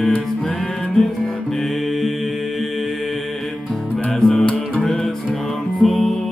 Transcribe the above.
This man is not dead. Lazarus, come forth.